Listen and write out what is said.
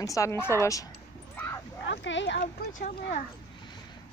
And stand in the flowers. Okay, I'll put some here.